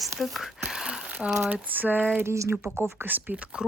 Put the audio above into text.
Це різні упаковки з-під.